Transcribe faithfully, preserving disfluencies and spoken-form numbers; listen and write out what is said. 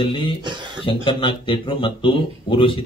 Shankar Nag theatre ಮತ್ತು ಊರ್ವಶಿ.